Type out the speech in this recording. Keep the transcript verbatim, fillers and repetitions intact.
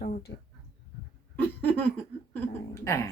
মোটামুটি।